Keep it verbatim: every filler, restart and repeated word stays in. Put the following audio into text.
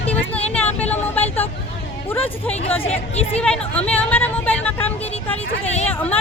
દિવસનો એને આપેલો મોબાઈલ તો પૂરો જ થઈ ગયો છે. એ સિવાયનો અમે અમારા મોબાઈલમાં કામગીરી કરી છે કે એ અમારા.